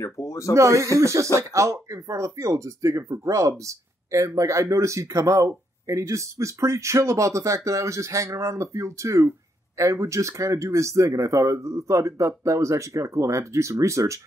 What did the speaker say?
your pool or something? No, he was just like out in front of the field, just digging for grubs. And like I noticed he'd come out and he just was pretty chill about the fact that I was just hanging around in the field too, and would just kind of do his thing. And I thought that that was actually kind of cool. And I had to do some research.